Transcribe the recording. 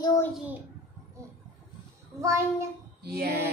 0 1. Yeah.